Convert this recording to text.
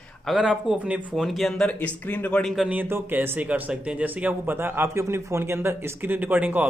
अगर आपको अपने फ़ोन के अंदर स्क्रीन रिकॉर्डिंग करनी है तो कैसे कर सकते हैं। जैसे कि आपको पता है आपके अपने फ़ोन के अंदर स्क्रीन रिकॉर्डिंग का